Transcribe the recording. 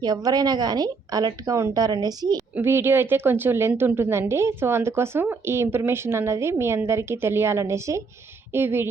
ఎవరైనా కానీ అలర్ట్గా ఉంటారనేసి. వీడియో అయితే కొంచెం లెంత్ ఉంటుందండి. సో అందుకోసం ఈ ఇన్ఫర్మేషన్ అన్నది మీ అందరికీ తెలియాలనేసి ఈ వీడియో.